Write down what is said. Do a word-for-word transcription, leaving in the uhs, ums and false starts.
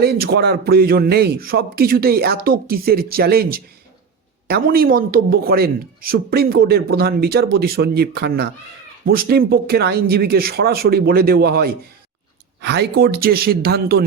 Challenge করার প্রয়োজন নেই, সব কিছুতেই এত কিসের চ্যালেঞ্জ, এমনই মন্তব্য করেন সুপ্রিম কোর্টের প্রধান বিচারপতি সঞ্জীব খান্না। মুসলিম পক্ষের আইনজীবীকে সরাসরি বলে দেওয়া হয়, হাইকোর্ট যে সিদ্ধান্ত।